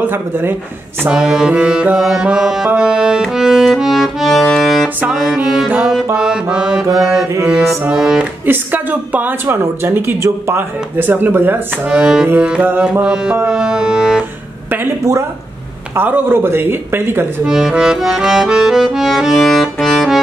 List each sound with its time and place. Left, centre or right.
0.0 s speech: right
1.1 s music: centre
8.5 s speech: right
9.5 s speech: right
11.9 s music: centre
16.0 s speech: right
17.5 s accordion: centre